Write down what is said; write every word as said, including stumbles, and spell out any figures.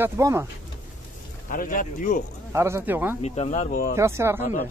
Bormi? Xarajat yo'q. Xarajat yo'q, ha? Metanlar bor. Kraskalar qanday?